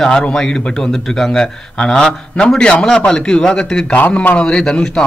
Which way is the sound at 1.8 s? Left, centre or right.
Centre.